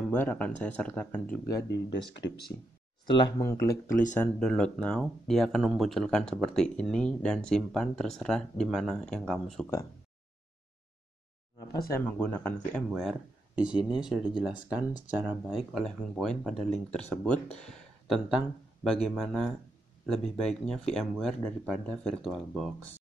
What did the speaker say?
VMware akan saya sertakan juga di deskripsi. Setelah mengklik tulisan download now, dia akan memunculkan seperti ini dan simpan terserah di mana yang kamu suka. Mengapa saya menggunakan VMware? Di sini sudah dijelaskan secara baik oleh Wingpoint pada link tersebut tentang bagaimana lebih baiknya VMware daripada VirtualBox.